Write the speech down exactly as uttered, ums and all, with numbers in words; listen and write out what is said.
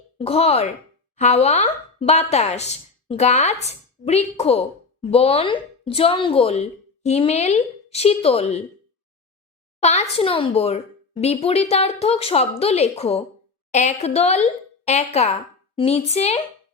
ঘর, হাওয়া বাতাস, গাছ বৃক্ষ, বন জঙ্গল, হিমেল শীতল। পাঁচ নম্বর, বিপরীতার্থক শব্দ লেখো। একদল একা, নিচে।